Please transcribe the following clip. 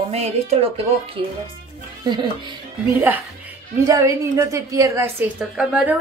Comer, esto es lo que vos quieras. Mira, mira, vení, no te pierdas esto. Camarón.